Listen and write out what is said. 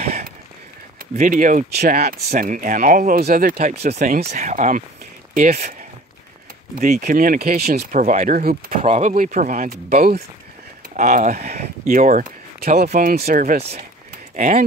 video chats and all those other types of things, if the communications provider, who probably provides both your telephone service and